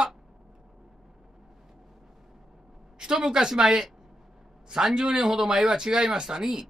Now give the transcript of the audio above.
一昔前、30年ほど前は違いましたね。